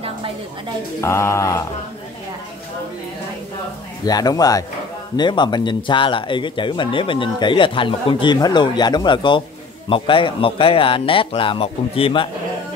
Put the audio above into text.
Đang bay lượn ở đây. À. Dạ đúng rồi. Nếu mà mình nhìn xa là y cái chữ mình, nếu mình nhìn kỹ là thành một con chim hết luôn. Dạ đúng rồi cô. Một cái nét là một con chim á.